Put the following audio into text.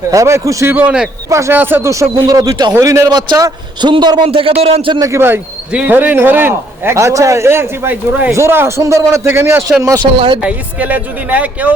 হ্যাঁ ভাই, খুশি হইবে অনেক। পাশে আছে দর্শক বন্ধুরা দুইটা হরিণের বাচ্চা, সুন্দরবন থেকে ধরে আনছেন নাকি ভাই? হরিণ হরিণ। আচ্ছা, এই জোড়া সুন্দরবনের থেকে নিয়ে আসছেন, মাশাআল্লাহ। স্কেলে যদি নেয় কেউ।